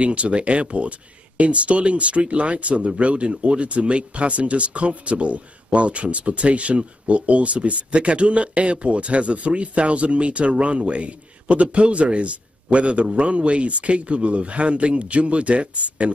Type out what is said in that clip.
To the airport, installing street lights on the road in order to make passengers comfortable, while transportation will also be. The Kaduna Airport has a 3,000-meter runway, but the poser is whether the runway is capable of handling jumbo jets and